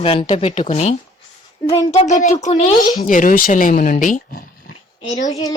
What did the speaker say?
వెంటబెట్టుకుని వెంటబెట్టుకుని యెరూషలేము నుండి.